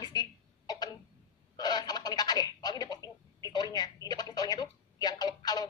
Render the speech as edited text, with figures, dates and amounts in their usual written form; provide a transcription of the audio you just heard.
Di open sama suami kakak deh. Soalnya dia posting di story-nya. Jadi dia posting story-nya tuh yang kalau kalau.